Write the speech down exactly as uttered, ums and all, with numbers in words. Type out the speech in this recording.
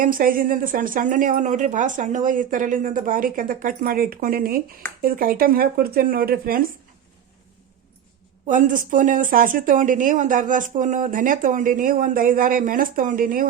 ಸೈಜಿಂದ ಸಣ್ಣ ಸಣ್ಣನೇ ಅವ ನೋಡ್ರಿ, ಭಾಳ ಸಣ್ಣವ. ಈ ಥರಲಿಂದ ಬಾರೀಕ್ ಅಂತ ಕಟ್ ಮಾಡಿ ಇಟ್ಕೊಂಡಿನಿ. ಇದಕ್ಕೆ ಐಟಮ್ ಹೇಳ್ಕೊಡ್ತೀನಿ ನೋಡ್ರಿ ಫ್ರೆಂಡ್ಸ್. ಒಂದು ಸ್ಪೂನ್ ಸಾಸಿವೆ ತೊಗೊಂಡಿನಿ, ಒಂದು ಅರ್ಧ ಸ್ಪೂನು ಧನಿಯಾ ತೊಗೊಂಡಿನಿ, ಒಂದು ಐದಾರು ಮೆಣಸು ತೊಗೊಂಡಿನಿ.